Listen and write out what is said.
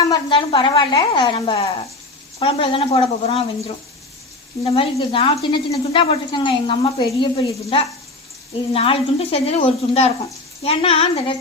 இருந்தாலும் பரவாயில்ல, நம்ம குழம்புல தானே போட போகிறோம், வெந்துடும். இந்த மாதிரி இது நான் சின்ன சின்ன துண்டாக போட்டிருக்கேங்க. எங்கள் அம்மா பெரிய பெரிய துண்டாக. இது 4 துண்டு சேர்ந்தது ஒரு துண்டாக இருக்கும். ஏன்னா அந்த